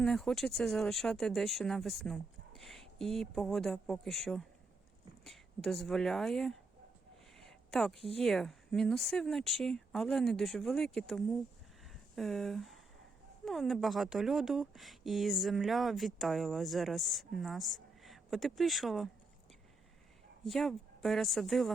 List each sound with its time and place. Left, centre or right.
0.0 s speech: centre
7.3 s a sound: centre
7.9 s a woman's voice: right
8.2 s speech: centre
20.4 s speech: centre